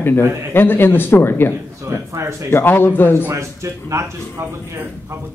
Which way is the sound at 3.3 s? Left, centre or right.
Right.